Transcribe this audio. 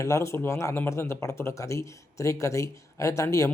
எல்லாரும் சொல்லுவாங்க. அந்த மாதிரி தான் இந்த படத்தோட கதை, திரைக்கதை. அதை தாண்டி.